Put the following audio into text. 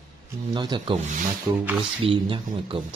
Nó là cổng micro USB nhé, không phải cổng.